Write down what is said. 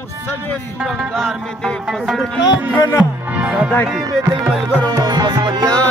سوې سورنګار مې دې په زړه کې مې دی ملګرو بس.